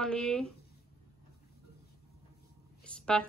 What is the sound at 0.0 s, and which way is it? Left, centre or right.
Speech, centre.